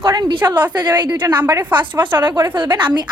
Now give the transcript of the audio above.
করেন বিশাল লস হয়ে যাবে। এই দুইটা নাম্বারে first first order করে ফেলবেন। আমি